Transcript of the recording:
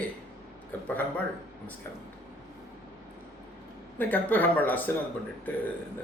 கற்பகாம்பாள் நமஸ்காரம். இந்த கற்பகாம்பாள் ஆசீர்வாதம் பண்ணிட்டு இந்த